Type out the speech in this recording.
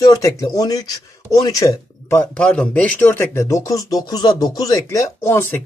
4 ekle 13, 13'e pardon 5 4 ekle 9, 9'a 9 ekle 18.